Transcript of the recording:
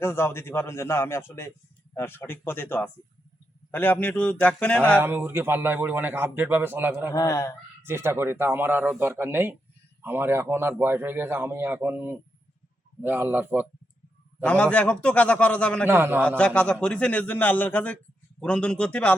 কাছে জবাব দিতে পারবেন যে না, আমি আসলে সঠিক পথে তো আছি। তাহলে আপনি একটু দেখবেন। হ্যাঁ, আমি উর্কি পাল্লায় পড়ি, অনেক আপডেট ভাবে চলাফেরা করার চেষ্টা করি। তা আমার আরো দরকার নেই, আমার এখন আর বয়স হয়ে গেছে, আমি এখন আল্লাহর পথ। নামাজ এক তো কাজা করা যাবে না, কিন্তু আর যা না, না, না, না। কাজা করেছেন এর জন্য আল্লাহর কাছে ক্রন্দন করতে হবে।